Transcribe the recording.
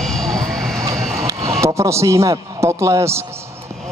Poprosíme potlesk.